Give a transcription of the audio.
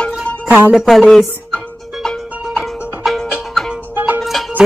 Call the police.